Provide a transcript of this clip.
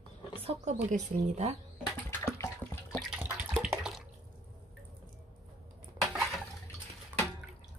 섞어 보겠습니다.